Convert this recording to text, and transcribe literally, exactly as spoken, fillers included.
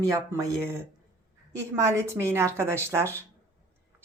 Yapmayı ihmal etmeyin arkadaşlar.